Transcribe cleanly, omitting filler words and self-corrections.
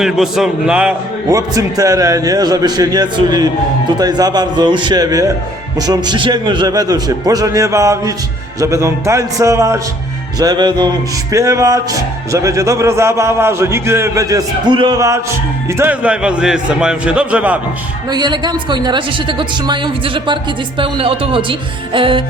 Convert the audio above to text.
Bo są na obcym terenie, żeby się nie czuli tutaj za bardzo u siebie. Muszą przysięgnąć, że będą się porządnie bawić, że będą tańcować, że będą śpiewać, że będzie dobra zabawa, że nigdy nie będzie spurować. I to jest najważniejsze, mają się dobrze bawić. No i elegancko i na razie się tego trzymają. Widzę, że parkiet jest pełny, o to chodzi.